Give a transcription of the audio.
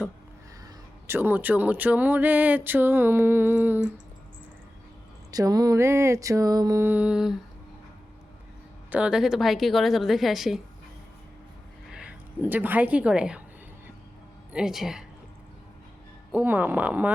চমু চমু চমু রে চমু, চমু রে চমু। চলো দেখি তো ভাই কি করে, চলো দেখে আসি যে ভাই কি করে। এই যে ও মা মা মা।